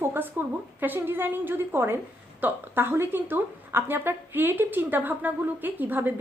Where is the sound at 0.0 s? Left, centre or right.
Right.